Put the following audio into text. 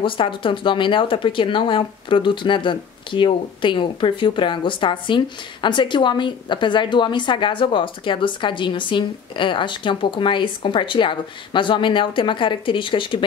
Gostado tanto do Homem Neo, até porque não é um produto, né, que eu tenho perfil pra gostar assim. A não ser que o homem, apesar do Homem Sagaz eu gosto, que é adocicadinho assim, acho que é um pouco mais compartilhável. Mas o Homem Neo tem uma característica, acho que bem